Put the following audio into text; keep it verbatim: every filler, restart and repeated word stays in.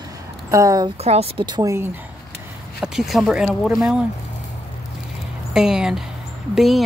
A cross between a cucumber and a watermelon. And being